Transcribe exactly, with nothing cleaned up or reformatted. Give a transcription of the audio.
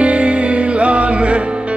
Μιλάνε.